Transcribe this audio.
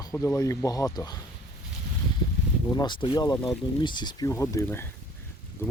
Ходила їх багато. Вона стояла на одному місці з півгодини.